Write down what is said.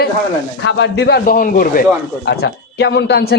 ঝামেলা নাই। খাবার দিবে আর দহন করবে। দহন করবে। আচ্ছা, কেমন টানছেন?